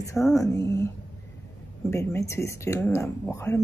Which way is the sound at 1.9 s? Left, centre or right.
Centre.